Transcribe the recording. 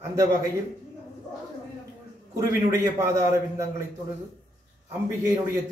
அந்த வகையில் குருவினுடைய பாதார விந்தங்களை தொழுது அம்பிகையினுடைய.